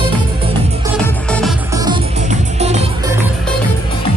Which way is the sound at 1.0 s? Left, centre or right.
Centre.